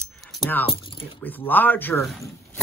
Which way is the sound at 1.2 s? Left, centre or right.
Centre.